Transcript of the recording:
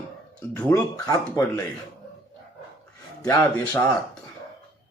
धूळ खात पडलंय, त्या देशात.